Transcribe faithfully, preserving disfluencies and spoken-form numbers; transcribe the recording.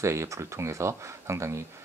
에이에프를 통해서 상당히.